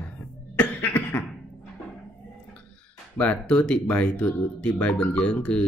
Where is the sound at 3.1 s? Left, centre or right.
Centre.